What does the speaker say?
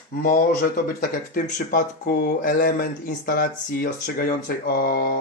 Może to być, tak jak w tym przypadku, element instalacji ostrzegającej o